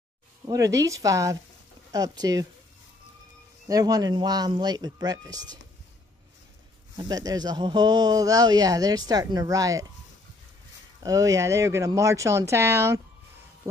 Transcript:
What are these five up to? They're wondering why I'm late with breakfast. I bet there's a whole, oh yeah, they're starting to riot. Oh yeah, they're going to march on town.